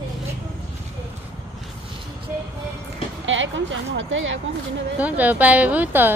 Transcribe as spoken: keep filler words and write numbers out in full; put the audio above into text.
Ai con chẳng hỏi tới giờ con không nó con trở bay với tờ.